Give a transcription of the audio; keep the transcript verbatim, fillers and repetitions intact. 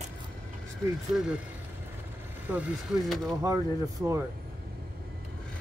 Speed trigger. So if you squeeze it a little hard, it'll floor it.